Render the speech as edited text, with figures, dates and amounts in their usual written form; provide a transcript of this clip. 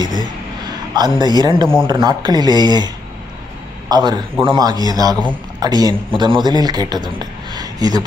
அந்த 2-3 நாட்களிலேயே அவர் குணமாகியதாகவும் அடியேன் முதன் முதலில் கேட்டதுண்டு. இது.